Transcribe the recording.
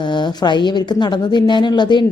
Fry അവർക്ക് നടന്ന് തിന്നാനുള്ളതേ.